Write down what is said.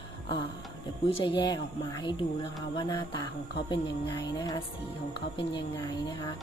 เดี๋ยวปุ้ยจะแยกออกมาให้ดูนะคะ ว่าหน้าตาของเขาเป็นยังไงนะคะ สีของเขาเป็นยังไงนะคะ